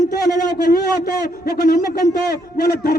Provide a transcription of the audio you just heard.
లేదా ఒక ఊహతో, ఒక నమ్మకంతో వాళ్ళ.